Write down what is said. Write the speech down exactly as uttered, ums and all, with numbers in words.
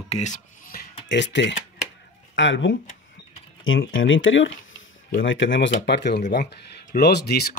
Que es este álbum en, en el interior. Bueno, ahí tenemos la parte donde van los discos.